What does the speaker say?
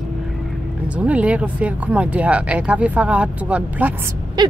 In so eine leere Fähre. Guck mal, der LKW-Fahrer hat sogar einen Platz.